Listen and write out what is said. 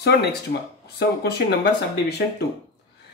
So next, so question number subdivision 2.